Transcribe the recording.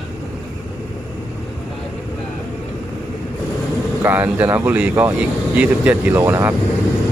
กาญจนบุรีก็อีก 27 กิโลนะครับ